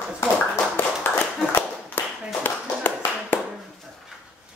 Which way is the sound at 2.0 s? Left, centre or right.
Left.